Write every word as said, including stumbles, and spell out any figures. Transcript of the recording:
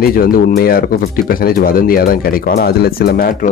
வந்து உண்மையாக இருக்கும், ஃபிஃப்டி பர்சன்டேஜ் வதந்தியாக தான் கிடைக்கும். ஆனால் அதில் சில மேட்ரு.